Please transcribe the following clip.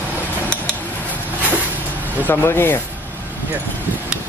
Ini sambalnya ya? Iya.